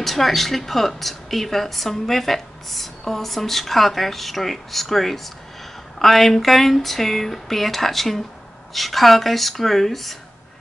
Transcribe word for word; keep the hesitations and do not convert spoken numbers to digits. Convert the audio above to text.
To actually put either some rivets or some Chicago screws. I'm going to be attaching Chicago screws.